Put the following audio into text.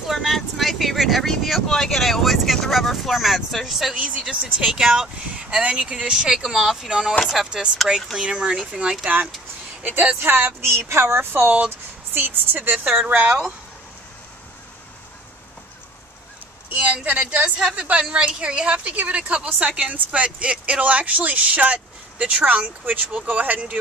Floor mats, my favorite. Every vehicle I get, I always get the rubber floor mats. They're so easy just to take out, and then you can just shake them off. You don't always have to spray clean them or anything like that. It does have the PowerFold seats to the third row. And then it does have the button right here. You have to give it a couple seconds, but it'll actually shut the trunk, which we'll go ahead and do.